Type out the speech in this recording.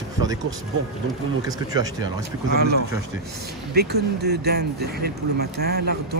Pour faire des courses. Bon, donc Momo, qu'est-ce que tu as acheté? Alors explique aux abonnés ce que tu as acheté. Bacon de dinde halal pour le matin, lardon.